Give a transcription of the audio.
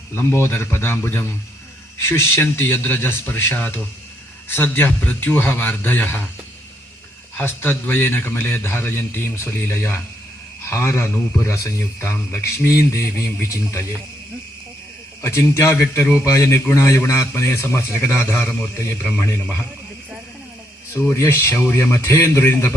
ಲಂಬೋದರ ಪದಾಂಬುಜಂ ಶುಷ್ಯಂತಿ ಯದ್ರಜಸ್ಪರ್ಶಾತ್ ಸದ್ಯಃ ಪ್ರತ್ಯೂಹವಾರ್ಧಯಃ ಹಸ್ತದ್ವಯೇನ ಕಮಲೆ ಧಾರಯಂತೀಂ ಸ್ವಲೀಲಯ ಹಾರನೂಪುರ ಸಂಯುಕ್ತಾಂ ಲಕ್ಷ್ಮೀಂ ದೇವೀಂ ವಿಚಿಂತಯೇ. ಅಚಿಂತ್ಯಾವ್ಯಕ್ತರೂಪಾಯ ನಿರ್ಗುಣಾಯ ಗುಣಾತ್ಮನೆ ಸಮಸ್ತ ಜಗದಾಧಾರಮೂರ್ತಯೇ ಬ್ರಹ್ಮಣೇ ನಮಃ. ಸೂರ್ಯಶೌರ್ಯಮಥೇಂದ್ರಿಂದ.